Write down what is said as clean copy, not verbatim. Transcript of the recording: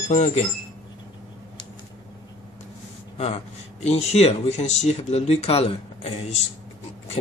Open again. In here we can see have the red color. Is.